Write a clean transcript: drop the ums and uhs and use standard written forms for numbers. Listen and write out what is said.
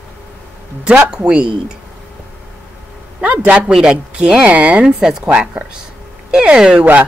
Duckweed. Not duckweed again, says Quackers. Ew.